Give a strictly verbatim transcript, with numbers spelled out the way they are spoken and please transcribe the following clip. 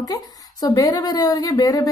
Okay, so ಬೇರೆ ಬೇರೆಯವರಿಗೆ ಬೇರೆ.